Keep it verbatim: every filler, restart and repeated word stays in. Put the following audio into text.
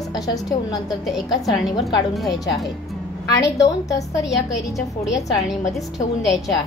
अशाच ठेवून नंतर ते एका चाळणीवर काढून घ्यायच्या आहेत आणि दोन तास तर या कैरीच्या फोडी या चाळणीमध्येच ठेवून द्यायच्या आहेत.